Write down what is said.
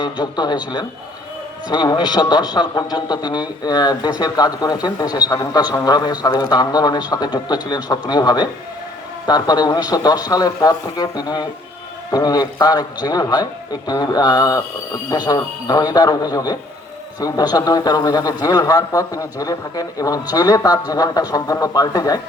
যুক্ত হয়েছিলেন। সেই 1910 সাল পর্যন্ত তিনি দেশের কাজ করেছেন, দেশের স্বাধীনতা সংগ্রামের, স্বাধীনতা আন্দোলনের সাথে যুক্ত ছিলেন সক্রিয়ভাবে। তারপরে 1910 সালের পর থেকে তিনি তার এক জেল হয় একটি দেশদ্রোহিতার অভিযোগে। সেই দেশদ্রোহিতার অভিযোগে জেল হওয়ার পর তিনি জেলে থাকেন এবং জেলে তার জীবনটা সম্পূর্ণ পাল্টে যায়।